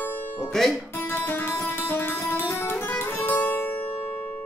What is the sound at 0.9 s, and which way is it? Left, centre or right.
Music, left.